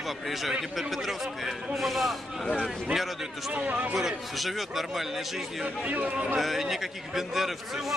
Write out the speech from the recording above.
Приезжаю в Днепропетровск. И меня радует то, что город живет нормальной жизнью, никаких бендеровцев.